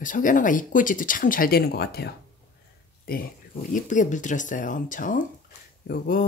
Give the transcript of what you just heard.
석연화가 잎꽂이도 참 잘 되는 것 같아요. 네, 그리고 이쁘게 물들었어요. 엄청. 요거.